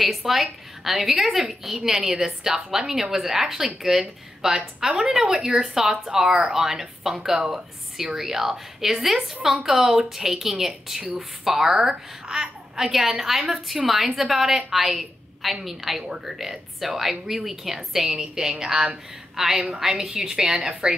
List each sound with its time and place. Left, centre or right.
0.0 s a woman's voice: centre